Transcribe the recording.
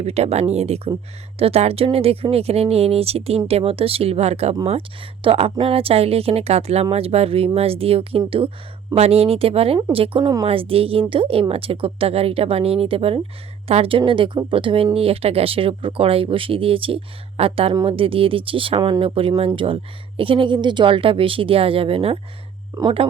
রেসিপিটা বানিয়ে দেখুন। তো তার জন্য দেখুন এখানে নিয়ে নিয়েছি 3টে মতো সিলভার কাপ মাছ। তো আপনারা চাইলে এখানে কাতলা মাছ বা রুই মাছ দিয়েও কিন্তু বানিয়ে নিতে পারেন, যে কোনো মাছ দিয়েই কিন্তু এই মাছের কোপ্তাকারিটা বানিয়ে নিতে পারেন। তার জন্য দেখুন প্রথমে নিয়ে একটা গ্যাসের উপর কড়াই বসিয়ে দিয়েছি আর তার মধ্যে দিয়ে দিচ্ছি সামান্য পরিমাণ জল। এখানে কিন্তু জলটা বেশি দেওয়া যাবে না, মোটামুটি।